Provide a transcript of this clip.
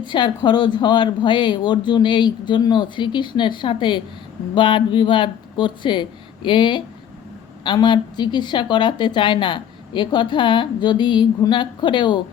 চিকিৎসার খরচ হওয়ার ভয়ে অর্জুন এই জন্য শ্রীকৃষ্ণের সাথে বাদ বিবাদ করছে, এ আমার চিকিৎসা করাতে চায় না। একথা যদি ঘুণাক্ষরেও।